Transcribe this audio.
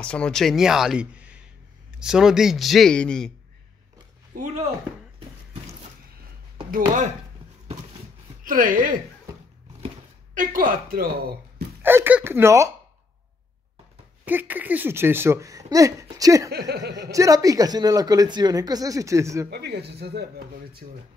Sono geniali. Sono dei geni. 1, 2, 3 e 4. Ecco, no. Che è successo? C'era Pikachu nella collezione. Cosa è successo? Ma Pikachu sta sempre nella collezione.